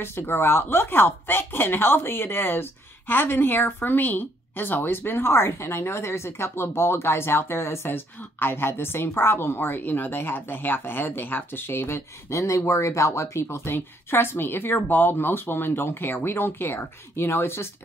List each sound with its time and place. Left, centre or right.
0.0 s speech: left